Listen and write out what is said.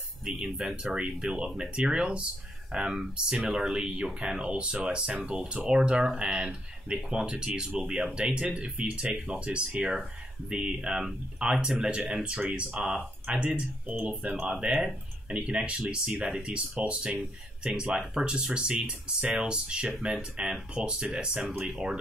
The inventory bill of materials. Similarly, you can also assemble to order and the quantities will be updated. If you take notice here, the item ledger entries are added, all of them are there, and you can actually see that it is posting things like purchase receipt, sales, shipment, and posted assembly order.